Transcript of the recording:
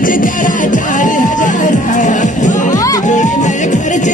4000। एक जोड़ी में खर्च।